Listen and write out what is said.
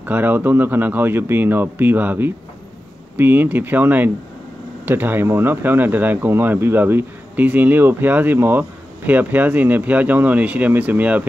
ဂါထာကို37ခေါက်ရွတ်ပြီးရင်တော့ပြီးပါပြီ။ပြီးရင်ဒီဖယောင်းတိုင်တတိုင်ပေါ့နော်ဖယောင်းတိုင်တတိုင်ကုန်သွားရင်ပြီးပါပြီ။ဒီစင်လေးကိုဖျားစီမော်ဖျားစင်နဲ့ဖျားเจ้าတော်နေရှိတဲ့မိတ်ဆွေများ။